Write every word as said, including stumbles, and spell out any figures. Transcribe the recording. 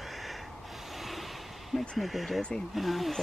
Makes me go dizzy when I